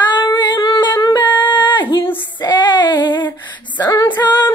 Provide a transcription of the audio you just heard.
I remember you said sometimes.